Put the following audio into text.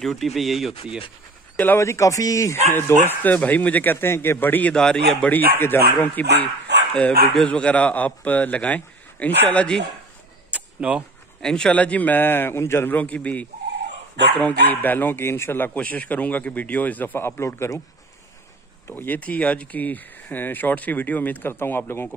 Duty पे यही होती है। इसके अलावा जी काफ़ी दोस्त भाई मुझे कहते हैं कि बड़ी ईद आ रही है, बड़ी ईद के जानवरों की भी वीडियोस वगैरह आप लगाएं। इंशाल्लाह जी नो, इंशाल्लाह जी मैं उन जानवरों की भी, बकरों की, बैलों की इंशाल्लाह कोशिश करूंगा कि वीडियो इस दफ़ा अपलोड करूं। तो ये थी आज की शॉर्ट सी वीडियो, उम्मीद करता हूँ आप लोगों को।